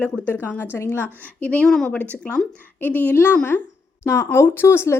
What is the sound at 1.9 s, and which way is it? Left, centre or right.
Speech, left.